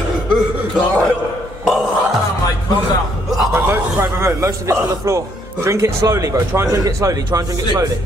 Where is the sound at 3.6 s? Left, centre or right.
Right.